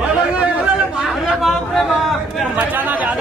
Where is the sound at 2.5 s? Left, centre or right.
Right.